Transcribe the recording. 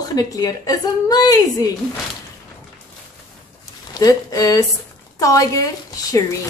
Volgende kleur is amazing. Dit is Tiger Cherie.